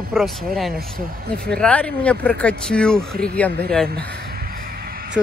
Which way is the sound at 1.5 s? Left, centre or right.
Centre.